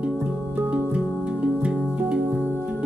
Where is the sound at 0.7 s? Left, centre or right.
Centre.